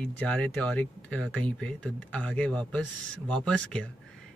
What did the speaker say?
जा रहे थे और एक कहीं पे, तो आगे वापस क्या।